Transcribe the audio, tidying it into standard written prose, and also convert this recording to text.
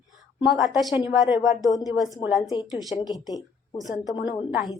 मग आता शनिवार रविवार 2 दिवस मुलांचे ट्युशन घेते. उसंत म्हणून नाही.